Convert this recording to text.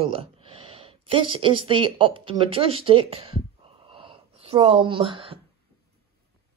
This is the Optima Joystick from